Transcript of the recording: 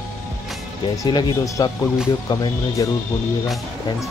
कैसी लगी दोस्तों आपको वीडियो कमेंट में ज़रूर बोलिएगा। Thanks.